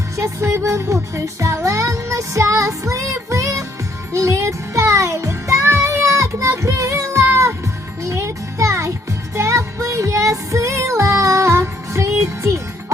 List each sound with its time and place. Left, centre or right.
0.2 s music: right